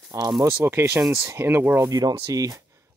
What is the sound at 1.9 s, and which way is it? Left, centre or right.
Speech, right.